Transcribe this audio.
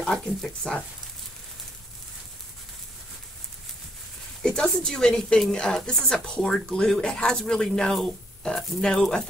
I can fix that. It doesn't do anything. This is a poured glue. It has really no